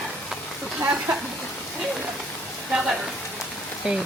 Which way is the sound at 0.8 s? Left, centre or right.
Right.